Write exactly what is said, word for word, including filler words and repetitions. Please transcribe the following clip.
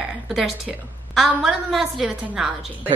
But there's two. Um, one of them has to do with technology.